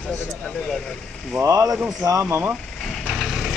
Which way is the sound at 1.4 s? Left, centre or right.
Right.